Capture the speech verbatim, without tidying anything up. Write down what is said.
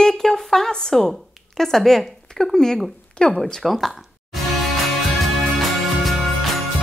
Que que eu faço? Quer saber? Fica comigo que eu vou te contar.